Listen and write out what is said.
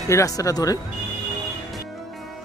এই রাস্তাটা ধরে।